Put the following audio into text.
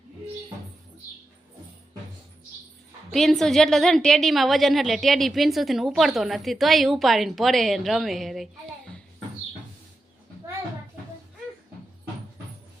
પિન્સુ જેટલો છે ને ટેડીમાં વજન, એટલે ટેડી પિન્સુથી ઉપડતો નથી, તોય ઉપાડીને ભરે હે ને રમે હે રે.